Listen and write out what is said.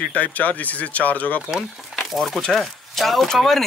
C type charge, इसी से charge होगा फोन। और कुछ है? और कुछ नहीं। कवर।